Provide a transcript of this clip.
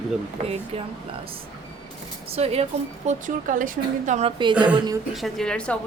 8 gram plus. So এরকম প্রচুর collection কিন্তু আমরা পেয়ে যাবো নিউ তিশা জুয়েলার্স।